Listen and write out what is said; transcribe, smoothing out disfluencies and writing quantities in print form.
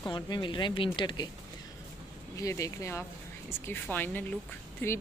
Discount में मिल रहे हैं विंटर के। ये देख लें आप इसकी फाइनल लुक। 3।